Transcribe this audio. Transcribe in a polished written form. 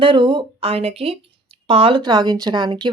అందరూ ఆయనకి పాలు త్రాగించడానికి.